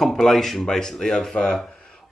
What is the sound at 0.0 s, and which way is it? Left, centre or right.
Speech, centre.